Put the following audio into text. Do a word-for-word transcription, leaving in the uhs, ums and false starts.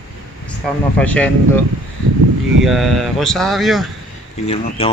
Stanno facendo il rosario. Quindi non abbiamo.